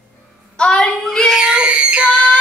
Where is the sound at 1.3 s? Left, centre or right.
Centre.